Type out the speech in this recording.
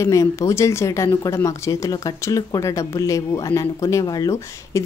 మేము పూజలు చేయడానికి కూడా మాకు చేతిలో ఖర్చులకు కూడా డబ్బులు లేవు అని అనుకునే వాళ్ళు ఇది.